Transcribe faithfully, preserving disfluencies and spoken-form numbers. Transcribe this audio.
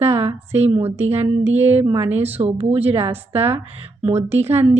সেই মধ্যিখান দিয়ে মানে সবুজ রাস্তা, মধ্যিখান।